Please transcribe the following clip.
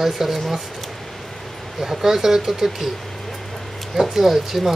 壊されますと。で、破壊された時、やつは1枚。